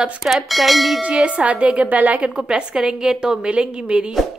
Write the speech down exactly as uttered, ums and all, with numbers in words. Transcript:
Subscribe कर लीजिए, साथ दिए गए बेल आइकन को प्रेस करेंगे तो मिलेंगी मेरी।